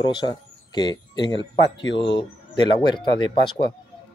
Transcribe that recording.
Que en el patio de la huerta de Pascua.